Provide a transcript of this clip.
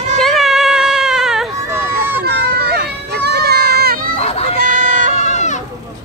현아! 예쁘다! 예쁘다!